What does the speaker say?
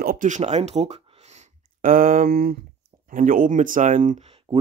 Optischen Eindruck. Hier oben mit seinen, gut,